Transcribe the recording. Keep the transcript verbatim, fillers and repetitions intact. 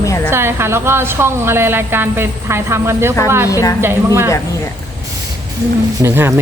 แม่แล้ว ใช่ค่ะ แล้วก็ช่องอะไรรายการไปถ่ายทำกันเยอะเพราะว่าเป็นใหญ่มาก มีแบบนี้แหละ หนึ่งห้า